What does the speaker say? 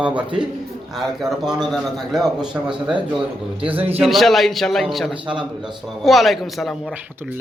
প্রার্থী। আর কারো পাওনা দানা থাকলে অবশ্যই আমার সাথে যোগাযোগ করবে, ঠিক আছে? ইনশাল্লাহ, ইনশাল্লাহ, ইনশাল্লাহ। সালাম রইল, আসসালামু। ওয়ালাইকুম সালাম ওয়া রাহমাতুল্লাহ।